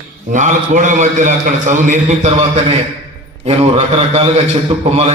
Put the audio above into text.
నాలుగు గోడల మధ్యలో అక్కడ చదువు నేర్పిన తర్వాతనే నేను రకరకాలుగా చెట్టు కొమ్మల.